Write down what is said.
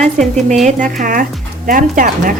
เซนติเมตรนะคะ ด้ามจับนะ